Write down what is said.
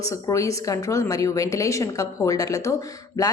Cruise control మరియు ventilation cup హోల్డర్లతో black.